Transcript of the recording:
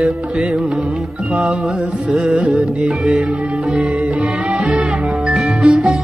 පෙම් පවස නිවෙන්නේ.